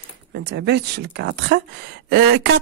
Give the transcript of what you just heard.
ما انتبهتش ل 4.